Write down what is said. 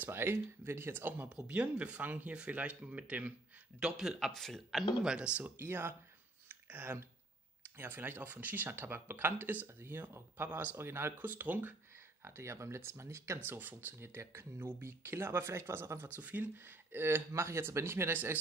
Zwei werde ich jetzt auch mal probieren. Wir fangen hier vielleicht mit dem Doppelapfel an, weil das so eher ja, vielleicht auch von Shisha-Tabak bekannt ist. Also hier Papas Original Kusstrunk. Hatte ja beim letzten Mal nicht ganz so funktioniert, der Knobi-Killer. Aber vielleicht war es auch einfach zu viel. Mache ich jetzt aber nicht mehr das.